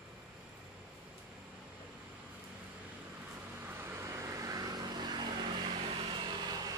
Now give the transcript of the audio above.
(no speech)